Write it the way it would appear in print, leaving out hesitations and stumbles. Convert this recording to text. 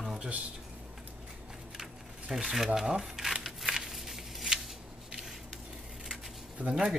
I'll just take some of that off. For the